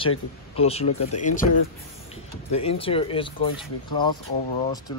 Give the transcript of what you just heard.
Take a closer look at the interior. The interior is going to be cloth. Overall, still